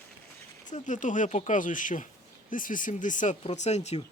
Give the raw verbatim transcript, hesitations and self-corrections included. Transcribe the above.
Це для того я показую, що десь вісімдесят відсотків.